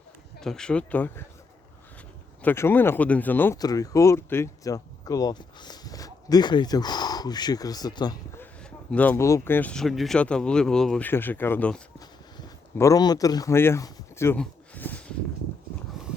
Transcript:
Так що так. Так що ми знаходимося на острові Хортиця. Клас. Дихається, фу, вообще красота. Да, було б, звісно, щоб дівчата були, було б вообще шикардос. Барометр, а я цього.